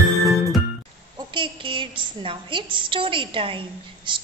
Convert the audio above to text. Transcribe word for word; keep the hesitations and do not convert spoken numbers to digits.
Okay kids, now it's story time.